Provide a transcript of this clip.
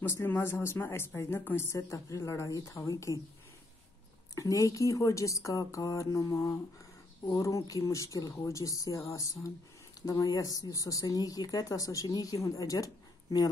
مُسلِم مذہبَس منٛز اَسہِ پَزِ نہٕ کٲنٛسہِ سۭتۍ تفریٖق لڑایی تھاوٕنۍ کینٛہہ۔ نیکی ہو جس کا کارنامہ، اوروں کی مشکل ہو جس سے آسان۔ دَپان، یُس ہسا نیکی کَرِ، تَس ہسا چھُ نیکی ہُنٛد اجر میلان۔